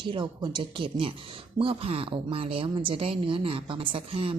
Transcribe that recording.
ที่เราควรจะเก็บเนี่ย เมื่อผ่าออกมาแล้วมันจะได้เนื้อหนาประมาณสัก5